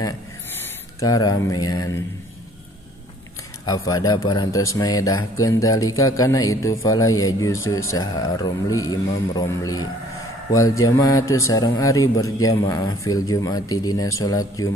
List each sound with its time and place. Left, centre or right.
0.9 s a man's voice: centre
3.6 s a man's voice: centre
11.0 s a man's voice: centre